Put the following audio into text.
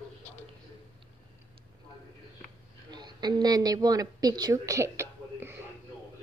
And then they want to beat your cake.